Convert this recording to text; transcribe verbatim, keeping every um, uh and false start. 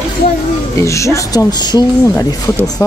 Et juste en dessous, on a les photophores.